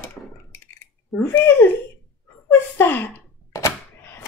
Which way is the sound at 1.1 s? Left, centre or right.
Left.